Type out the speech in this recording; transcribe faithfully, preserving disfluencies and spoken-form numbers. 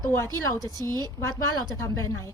ตัวที่เราจะชี้วัดว่าเราจะทำแบรนด์ไหน